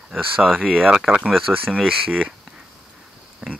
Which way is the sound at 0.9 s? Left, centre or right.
Centre.